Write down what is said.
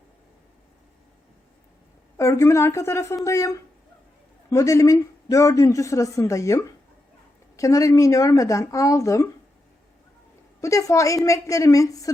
Örgümün arka tarafındayım. Modelimin 4. sırasındayım. Kenar ilmeğini örmeden aldım. Bu defa ilmeklerimi